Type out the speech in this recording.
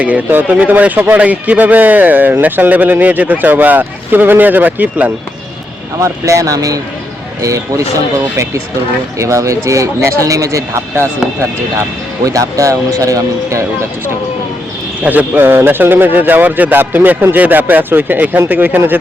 তো তুমি তোমার এই স্বপ্নটাকে কিভাবে ন্যাশনাল লেভেলে নিয়ে যেতে চাও বা কিভাবে নিয়ে যাবা, কি প্ল্যান? আমার প্ল্যান, আমি পরিশ্রম করব, প্র্যাকটিস করব, এভাবে যে ন্যাশনাল টিমে যে ধাপটা আছে, উঠার যে ধাপ, ওই ধাপটা অনুসারে আমি ওঠার চেষ্টা করবো। আচ্ছা, ন্যাশনাল টিমে যে যাওয়ার যে ধাপ, তুমি এখন যে ধাপে আছো, এখান থেকে ওইখানে যেতে।